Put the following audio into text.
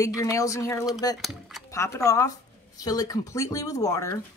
Dig your nails in here a little bit, pop it off, fill it completely with water.